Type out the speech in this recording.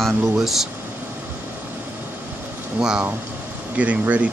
Lewis. Wow, getting ready.